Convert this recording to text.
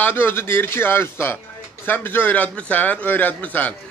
Özü deyir ki, ay usta, sən bizə öyrətmisən, öyrətmisən.